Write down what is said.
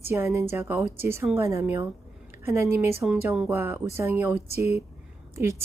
않은 자가 어찌 상관하며 하나님의 성전과 우상이 어찌 일치.